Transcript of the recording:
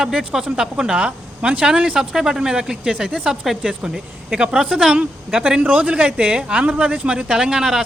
Updates కోసం తప్పకుండా మన ఛానల్ని సబ్స్క్రైబ్ బటన్ మీద క్లిక్ చేసి అయితే సబ్స్క్రైబ్ చేసుకోండి. ఇక ప్రస్తుతం గత 2 రోజులుగా అయితే ఆంధ్రప్రదేశ్ మరియు తెలంగాణ.